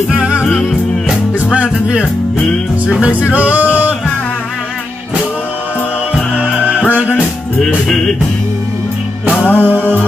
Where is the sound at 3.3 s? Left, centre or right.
Right.